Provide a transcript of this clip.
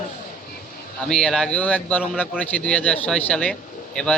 আমি এর আগেও একবার উমরা করেছি 2006 সালে। এবার।